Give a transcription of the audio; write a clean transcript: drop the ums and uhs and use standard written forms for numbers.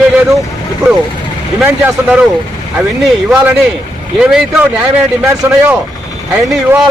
లేదు, ఇప్పుడు డిమాండ్ చేస్తున్నారు. అవన్నీ ఇవ్వాలని, ఏవైతే న్యాయమైన డిమాండ్స్ ఉన్నాయో అవన్నీ ఇవ్వాలి.